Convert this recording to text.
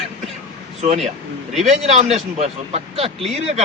Sonia. Revenge nomination కోసం పక్కా clear గా.